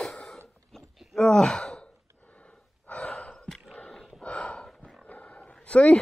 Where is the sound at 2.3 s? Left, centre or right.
Left.